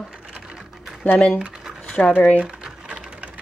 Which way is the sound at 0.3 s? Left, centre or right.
Centre.